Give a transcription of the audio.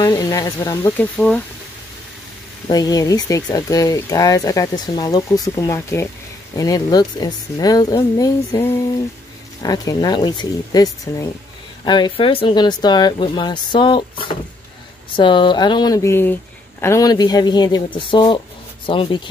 And that is what I'm looking for. But yeah, these steaks are good, guys. I got this from my local supermarket, and it looks and smells amazing. I cannot wait to eat this tonight. All right, first I'm gonna start with my salt. So I don't want to be heavy-handed with the salt, so I'm gonna be